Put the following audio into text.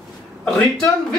Return.